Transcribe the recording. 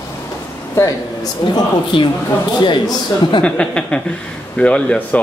Ted, explica um pouquinho o que é isso. Olha só.